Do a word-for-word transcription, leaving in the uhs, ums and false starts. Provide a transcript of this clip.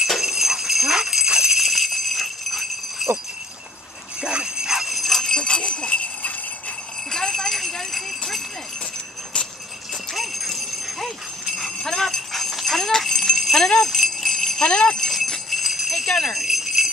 Huh? Oh. Gunner. Where's Santa? You gotta find him. You gotta save Christmas. Hey. Hey. Hunt him up. Hunt it up. Hunt it up. Hunt it up. Hey, Gunner.